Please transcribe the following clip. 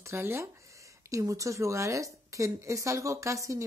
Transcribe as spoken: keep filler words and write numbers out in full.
Australia y muchos lugares que es algo casi.